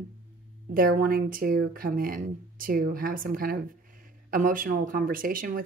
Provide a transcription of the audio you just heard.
They're wanting to come in to have some kind of emotional conversation with